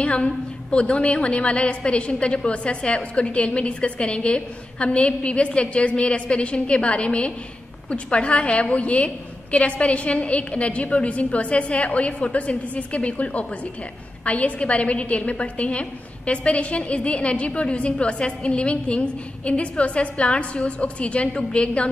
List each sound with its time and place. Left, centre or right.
0.0 s a woman's voice: left